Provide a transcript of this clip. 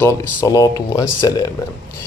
الصلاة والسلام.